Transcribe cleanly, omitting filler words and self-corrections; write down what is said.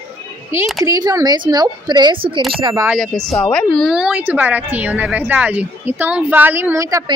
Incrível mesmo é o preço que eles trabalham, pessoal. É muito baratinho, não é verdade? Então vale muito a pena.